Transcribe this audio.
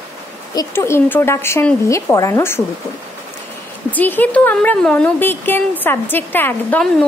একটু ইন্ট্রোডাকশন দিয়ে পড়ানো শুরু করি। যেহেতু আমরা মনোবিজ্ঞান সাবজেক্টটা একদম